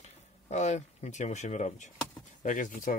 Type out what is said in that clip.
Ale nic nie musimy robić. Jak jest wrzucony